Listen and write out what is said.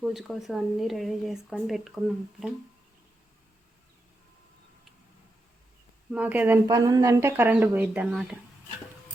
పూజ కోసం అన్నీ రెడీ చేసుకొని పెట్టుకున్నాం. ఇక్కడ మాకు ఏదైనా పని ఉందంటే కరెంటు పోయిద్ది అన్నమాట.